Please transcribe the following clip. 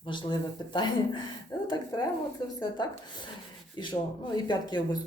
Важливе питання. Ну, так тремо це все, так? І що? Ну, і п'ятки обов'язково.